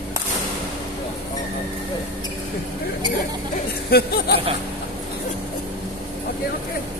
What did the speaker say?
Oke, oke.